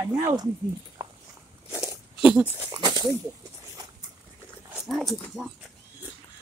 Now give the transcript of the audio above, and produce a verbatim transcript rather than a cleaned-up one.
Bañados, sí, sí. Ay, qué pesado.